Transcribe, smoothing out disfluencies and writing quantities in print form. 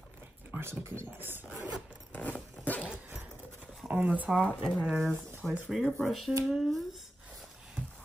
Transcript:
Are some goodies. On the top, it has a place for your brushes.